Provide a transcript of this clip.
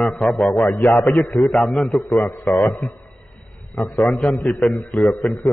ขอบอกว่าอย่าไปยึดถือตามนั่นทุกตัวอักษร อักษรชั้นที่เป็นเปลือกเป็นเครื่อ